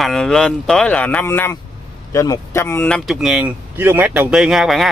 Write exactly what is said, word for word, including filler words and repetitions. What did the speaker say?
Hành lên tới là năm năm trên một trăm năm mươi ngàn ki lô mét đầu tiên ha các bạn ha.